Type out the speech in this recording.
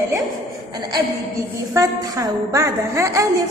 ألف، أنا قبل بيجي فتحة وبعدها ألف.